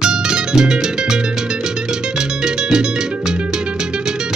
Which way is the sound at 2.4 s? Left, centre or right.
Centre.